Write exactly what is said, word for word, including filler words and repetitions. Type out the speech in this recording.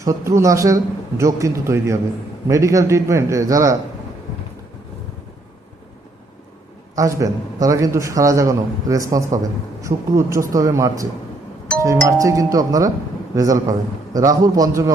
শত্রু নাশের যোগ কিন্তু তৈরি হবে। মেডিকেল ট্রিটমেন্টে যারা আসবেন তারা কিন্তু সারা জাগানো রেসপন্স পাবেন। শুক্র উচ্চস্থ হবে মার্চে, সেই মার্চে কিন্তু আপনারা রেজাল্ট পাবেন। রাহুর পঞ্চমে।